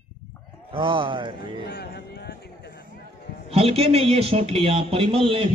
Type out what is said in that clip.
हल्के में ये शॉट लिया परिमल ने।